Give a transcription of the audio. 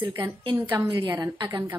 Menghasilkan income miliaran akan.